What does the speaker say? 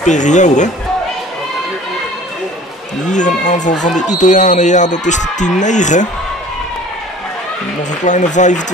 Periode. Hier een aanval van de Italianen. Ja, dat is de 10-9. Nog een kleine 25.